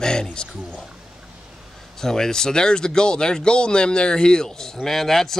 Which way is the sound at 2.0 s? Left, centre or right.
Centre.